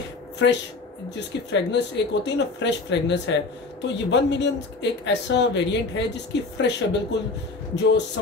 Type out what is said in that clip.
Fresh, जिसकी fragrance एक होती है ना, फ्रेश फ्रेगनेंस है, तो ये 1 मिलियन एक ऐसा वेरिएंट है जिसकी फ्रेश है बिल्कुल, जो।